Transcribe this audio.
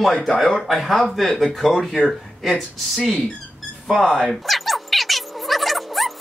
Mic diode. I have the code here. It's C5.